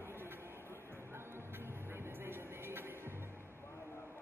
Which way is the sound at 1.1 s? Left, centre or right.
Right.